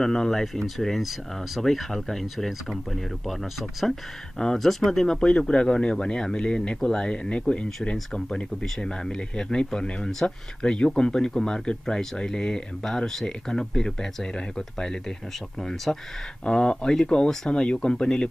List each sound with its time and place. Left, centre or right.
0.0 s speech: centre
15.7 s speech: centre
16.4 s speech: centre